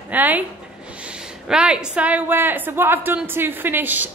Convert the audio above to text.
Eh? Right, so what I've done to finish